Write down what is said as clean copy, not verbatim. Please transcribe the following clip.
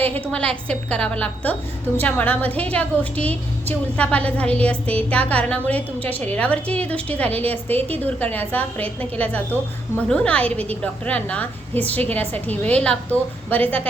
हे तुम्हाला ॲक्सेप्ट करावं लागतं. तुमच्या मनामध्ये ज्या गोष्टीची उलथापालथ झालेली असते, त्या कारणामुळे तुमच्या शरीरावरची जी दृष्टी झालेली असते ती दूर करण्याचा प्रयत्न केला जातो. म्हणून आयुर्वेदिक डॉक्टरांना हिस्ट्री घेण्यासाठी वेळ लागतो बरेचदा.